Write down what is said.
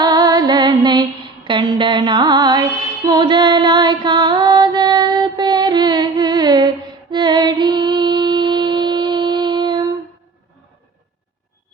பாலனை கண்ட நாள் முதலாய் காதல் பெருகுதடி.